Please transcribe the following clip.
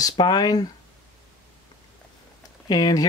Spine. And here.